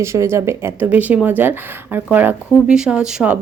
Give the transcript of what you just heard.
হয়ে যাবে, এত বেশি মজার আর করা খুবই সহজ। সব।